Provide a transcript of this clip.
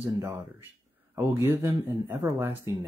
And daughters. I will give them an everlasting